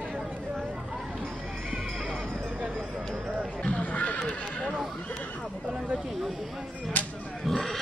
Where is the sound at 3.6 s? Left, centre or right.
Left.